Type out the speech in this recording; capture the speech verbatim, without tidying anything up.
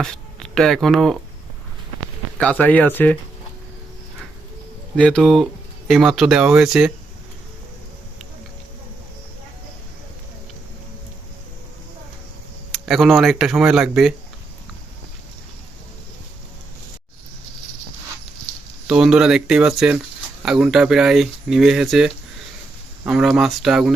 মাছটা এখনও কাঁচাই আছে, যেহেতু এইমাত্র দেওয়া হয়েছে। এখনও অনেকটা সময় লাগবে। তো বন্ধুরা দেখতেই পাচ্ছেন আগুনটা প্রায় নিভে এসেছে। আমরা মাছটা আগুনে।